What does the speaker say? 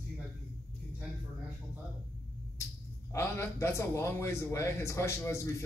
Team that can contend for a national title? That's a long ways away. His question was, do we feel